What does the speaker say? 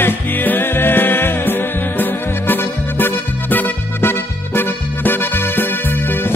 Quiere.